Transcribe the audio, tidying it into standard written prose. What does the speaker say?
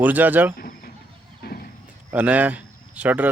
ઉર્જા જળ અને ષડરસ.